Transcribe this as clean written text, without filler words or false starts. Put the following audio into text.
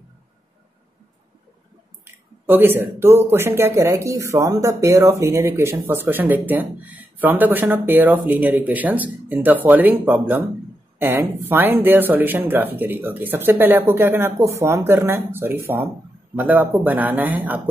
Okay sir, तो question क्या कह रहा है कि from the pair of linear equation, first question देखते हैं। From the question of pair of linear equations in the following problem and find their solution graphically. Okay, सबसे पहले आपको क्या करना है, आपको फॉर्म करना है, सॉरी फॉर्म मतलब आपको बनाना है, आपको।